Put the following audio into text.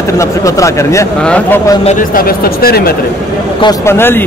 Na przykład tracker, nie? A 2 metry stawiasz to 4 metry. Koszt paneli.